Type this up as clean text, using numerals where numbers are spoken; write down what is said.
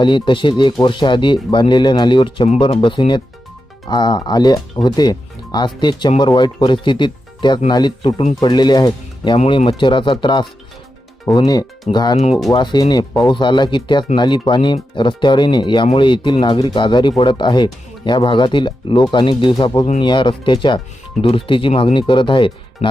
आली. तसेच एक वर्षाआधी बांधलेल्या नालीवर चंबर बसविण्यात आले होते. आज तेच चंबर वाईट परिस्थितीत त्याच नालीत तुटून पडलेले आहे. यामुळे मच्छराचा त्रास होणे, घाण वास येणे, पाऊस आला की त्याच नाली पाणी रस्त्यावर येणे, यामुळे येथील नागरिक आजारी पडत आहे. या भागातील लोक अनेक दिवसापासून या रस्त्याच्या दुरुस्तीची मागणी करत आहे.